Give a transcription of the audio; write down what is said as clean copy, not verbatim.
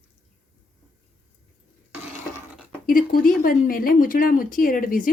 ಇದು ಕುದಿ ಬಂದಮೇಲೆ ಮುಚ್ಚಳ ಮುಚ್ಚಿ 2 ವಿಸಿಲ್.